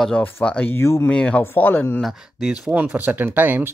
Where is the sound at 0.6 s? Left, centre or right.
Left.